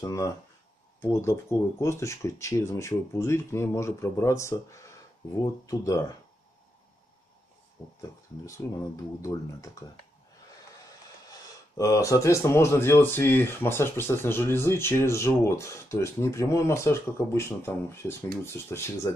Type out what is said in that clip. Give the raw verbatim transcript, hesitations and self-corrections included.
Под лобковой косточкой через мочевой пузырь к ней можно пробраться вот туда. Вот так вот нарисуем, она двухдольная такая. Соответственно, можно делать и массаж предстательной железы через живот. То есть не прямой массаж, как обычно, там все смеются, что через